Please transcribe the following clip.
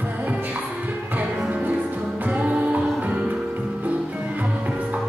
And.